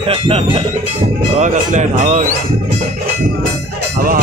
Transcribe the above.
हो कसले आहेत, हा बघ, हवा.